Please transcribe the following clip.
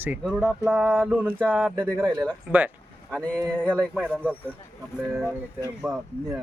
गरुडा आपला लोणंदच्या अड्ड्यात एक राहिलेला. आणि ह्याला एक मैदान झालं आपल्या त्या.